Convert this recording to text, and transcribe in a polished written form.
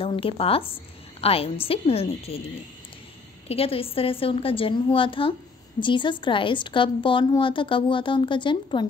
उनके पास आए उनसे मिलने के लिए। ठीक है, तो इस तरह से उनका जन्म हुआ था। जीसस क्राइस्ट कब बॉर्न हुआ था, कब हुआ था उनका जन्म?